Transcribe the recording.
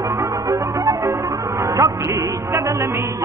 Csak légy te velem.